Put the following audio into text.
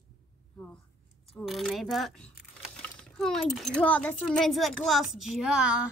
Oh, it's all on me, but oh my god, that's remains of that glass jar.